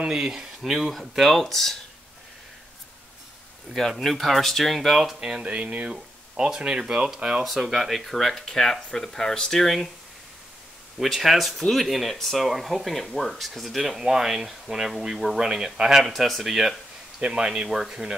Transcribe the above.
On the new belts, we got a new power steering belt and a new alternator belt. I also got a correct cap for the power steering, which has fluid in it, so I'm hoping it works because it didn't whine whenever we were running it. I haven't tested it yet. It might need work, who knows.